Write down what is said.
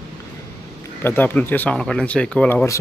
పెద్దాపురం నుంచి సామర్లకోట నుంచి ఎక్కువ లవర్స్.